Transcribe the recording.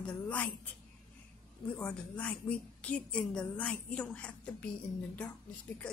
The light. We are the light. We get in the light. You don't have to be in the darkness because